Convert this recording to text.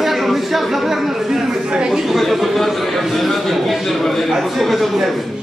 Ми зараз завернемо. Послухайте, будь ласка. Послухайте, будь ласка.